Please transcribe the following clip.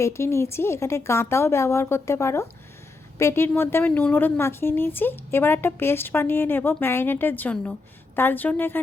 পেটি নিয়েছি, এখানে গাঁতাও ব্যবহার করতে পারো। পেটির মধ্যে আমি নুন হলুদ মাখিয়ে নিয়েছি। এবার একটা পেস্ট বানিয়ে নেব ম্যারিনেটের জন্য। তার জন্য এখানে